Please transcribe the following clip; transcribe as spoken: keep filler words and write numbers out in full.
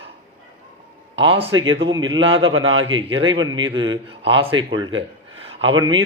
ஆசை எதுவும் இல்லாதவனாகிய இறைவன் மீது ஆசை கொள்க. அவன் மீது.